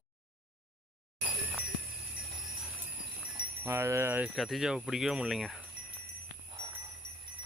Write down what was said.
அது கத்திஜாவை பிடிக்கவே முடியலைங்க.